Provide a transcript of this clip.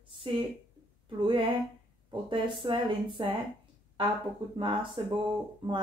Si pluje po té své lince a pokud má sebou